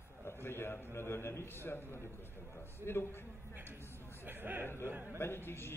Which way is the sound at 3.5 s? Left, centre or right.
Right.